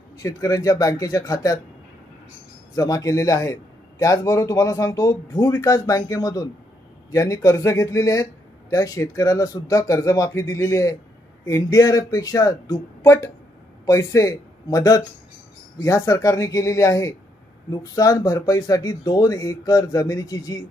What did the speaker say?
शेतकऱ्यांच्या बँकेच्या खात्यात जमा केलेले आहेत. त्याचबरोबर तुम्हाला सांगतो, भूविकास बँकेमधून ज्यांनी कर्ज घेतलेले आहेत त्या शेतकऱ्याला सुद्धा कर्जमाफी दिलेली आहे. NDRFपेक्षा दुप्पट पैसे मदत ह्या सरकारने केलेली आहे. नुकसान भरपाईसाठी 2 एकर जमिनीची जी